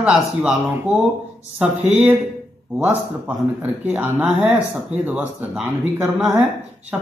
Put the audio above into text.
राशि वालों को सफेद वस्त्र पहन करके आना है, सफेद वस्त्र दान भी करना है।